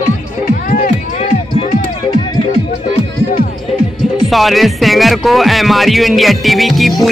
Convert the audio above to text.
शौर्य सेंगर को MRU India TV की पूरी।